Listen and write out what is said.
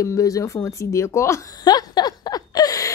M bezwen fè yon ti dekò.